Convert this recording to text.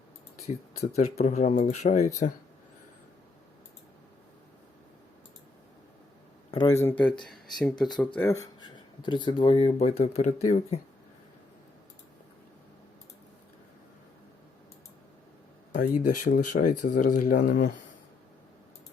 Це теж програми лишаються. Ryzen 5 7500F, 32 ГБ оперативки. AIDA ще лишається, зараз глянемо.